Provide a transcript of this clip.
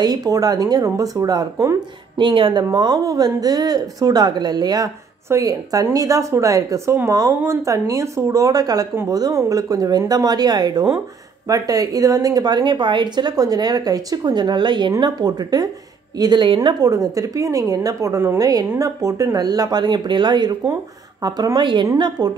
கை போடாதீங்க, ரொம்ப சூடாக இருக்கும். நீங்கள் அந்த மாவு வந்து சூடாகலை இல்லையா, ஸோ தண்ணி தான் சூடாக இருக்குது. ஸோ மாவும் தண்ணியும் சூடோடு கலக்கும்போது உங்களுக்கு கொஞ்சம் வெந்த மாதிரி ஆகிடும். பட் இது வந்து இங்கே பாருங்கள், இப்போ ஆயிடுச்சுல. கொஞ்சம் நேரம் கழித்து கொஞ்சம் நல்லா எண்ணெய் போட்டுட்டு இதில் எண்ணெய் போடுங்க. திருப்பியும் நீங்கள் எண்ணெய் போடணுங்க. எண்ணெய் போட்டு நல்லா பாருங்கள் இப்படியெல்லாம் இருக்கும். அப்புறமா எண்ணெய் போட்டு.